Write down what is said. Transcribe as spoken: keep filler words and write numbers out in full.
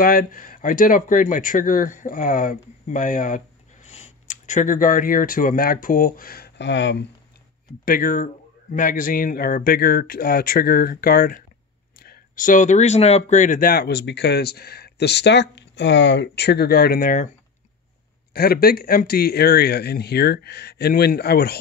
I did upgrade my trigger, uh, my uh, trigger guard here to a Magpul, um, bigger magazine or a bigger uh, trigger guard. So the reason I upgraded that was because the stock uh, trigger guard in there had a big empty area in here, and when I would